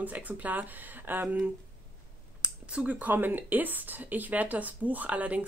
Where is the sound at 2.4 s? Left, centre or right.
Right.